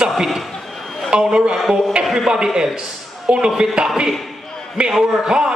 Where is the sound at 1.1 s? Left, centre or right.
Right.